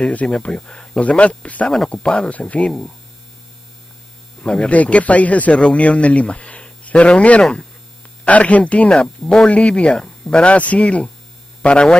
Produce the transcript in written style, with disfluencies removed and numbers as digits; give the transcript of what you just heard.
Sí me apoyó. Los demás estaban ocupados, en fin. No había ¿De qué países se reunieron en Lima? Se reunieron Argentina, Bolivia, Brasil, Paraguay.